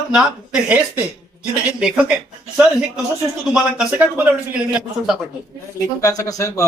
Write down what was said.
ना ते हेच ते जे त्याचे लेखक आहे. सर, हे कसं सुचतं तुम्हाला? कसं काय तुम्हाला एवढे सगळे नवीन एपिसोड सापडले? लेखकाचं कसं आहे,